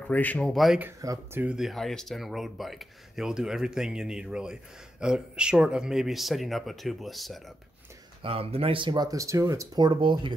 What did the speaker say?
Recreational bike up to the highest end road bike. It will do everything you need, really, short of maybe setting up a tubeless setup. The nice thing about this too, it's portable. You can